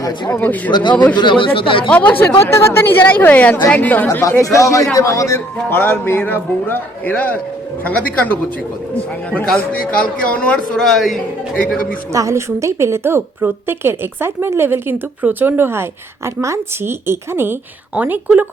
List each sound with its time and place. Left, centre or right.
0.3 s a man's voice: left
0.7 s a man's voice: left
1.9 s a man's voice: centre
2.5 s a man's voice: left
4.2 s a man's voice: left
5.6 s a man's voice: left
9.5 s a man's voice: centre
10.8 s speech: centre
11.5 s a man's voice: centre
12.1 s a woman's voice: right; by 18.4 s centre